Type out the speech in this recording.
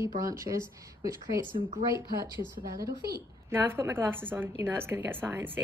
Branches, which creates some great perches for their little feet. Now I've got my glasses on, you know it's going to get sciencey.